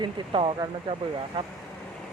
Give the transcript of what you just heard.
กินติดต่อกันมันจะเบื่อครับ